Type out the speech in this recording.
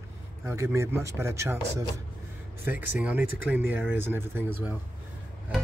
That'll give me a much better chance of fixing. I'll need to clean the areas and everything as well.